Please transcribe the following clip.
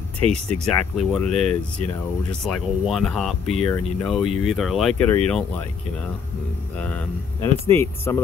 Taste exactly what it is, you know, just like a one hop beer, and you know you either like it or you don't like, you know. And it's neat. Some of